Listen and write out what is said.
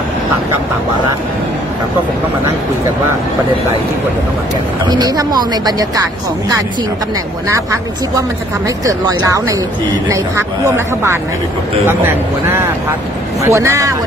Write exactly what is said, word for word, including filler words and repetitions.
ต่างกรรมต่างวาระ ครับก็คงต้องมานั่งคุยกันว่าประเด็นใดที่ควรจะต้องมาแก้ไข ทีนี้ถ้ามองในบรรยากาศของการชิงตำแหน่งหัวหน้าพรรคคิดว่ามันจะทำให้เกิดรอยร้าวในในพรรคร่วมรัฐบาลไหม ตำแหน่งหัวหน้าพรรค หัวหน้าหัว